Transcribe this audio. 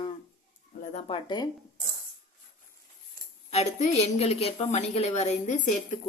அவ்வளோதான் பாட்டு. அடுத்து எண்களுக்கு ஏற்ப மணிகளை வரைந்து சேர்த்து.